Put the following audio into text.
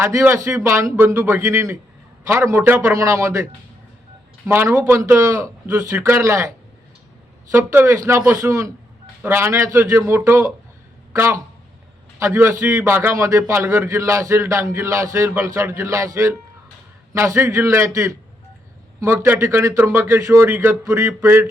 आदिवासी बंधू भगिनींनी फार मोठ्या प्रमाणामध्ये मानवपंथ जो स्वीकारला आहे, सप्तव्यसनापासून राहण्याचं जे मोठं काम आदिवासी भागामध्ये पालघर जिल्हा असेल, डांग जिल्हा असेल, वलसाड जिल्हा असेल, नाशिक जिल्ह्यातील मग त्या ठिकाणी त्र्यंबकेश्वर, इगतपुरी, पेठ.